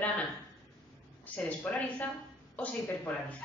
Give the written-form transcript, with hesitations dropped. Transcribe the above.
Se despolariza o se hiperpolariza.